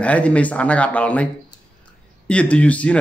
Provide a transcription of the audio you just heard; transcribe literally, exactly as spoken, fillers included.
Haadi maysa annagaa dhalanay iyo dayuusiina.